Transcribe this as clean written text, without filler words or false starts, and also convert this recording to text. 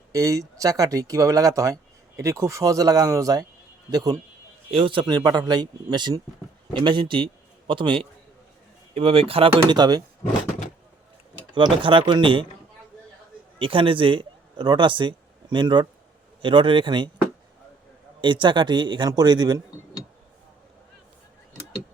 এই চাকাটি কিভাবে লাগাতে হয়, এটি খুব সহজে লাগানো যায়। দেখুন, এ হচ্ছে আপনার বাটারফ্লাই মেশিন। এই মেশিনটি প্রথমে এভাবে খাড়া করে নিতে হবে। এভাবে খাড়া করে নিয়ে এখানে যে রড আছে, মেন রড, এই রডের এখানে এই চাকাটি এখানে পরিয়ে দিবেন।